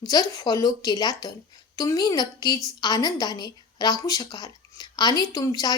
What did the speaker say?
जर फॉलो केल्या तर तुम्ही नक्कीच आनंदाने राहू शकाल आणि तुमच्या.